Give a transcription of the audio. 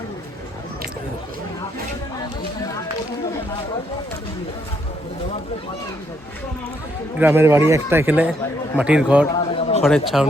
গ্রামের বাড়ি একটা, এখানে মাটির ঘর, খড়ের ছাউনি।